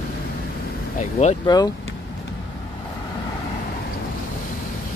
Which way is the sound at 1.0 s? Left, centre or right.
Left.